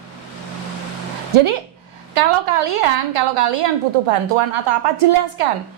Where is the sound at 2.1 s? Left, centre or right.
Right.